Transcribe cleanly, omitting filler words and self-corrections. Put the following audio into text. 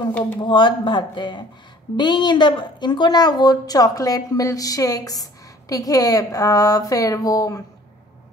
उनको बहुत भाते हैं। Being in the, इनको ना वो chocolate milk shakes, ठीक है, फिर वो।